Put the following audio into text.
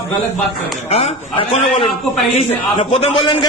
गलत बात कर रहे हैं। হ্যাঁ, এখনো বলেন। आपको पहले से না, প্রথম বললেন।